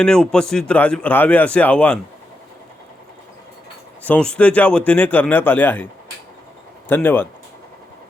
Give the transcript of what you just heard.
उपस्थित राहावे असे आवाहन संस्थेच्या वतीने करण्यात आले आहे. धन्यवाद.